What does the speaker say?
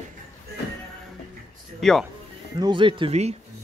Ja, nu sitter vi.